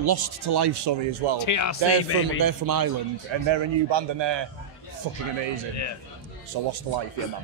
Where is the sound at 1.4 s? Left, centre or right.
Left.